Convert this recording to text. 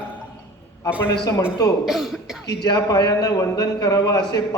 आपण असं म्हणतो की ज्या पायांना वंदन करावं असे.